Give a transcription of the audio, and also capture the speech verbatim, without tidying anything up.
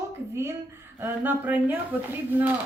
Він е, на прання потрібно.